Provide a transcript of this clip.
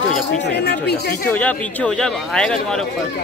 हो जा, पीछे हो जा, पीछे हो जा, पीछे हो जा, पीछे हो जा, आएगा तुम्हारे ऊपर।